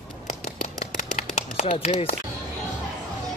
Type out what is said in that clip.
Nice job, Chase.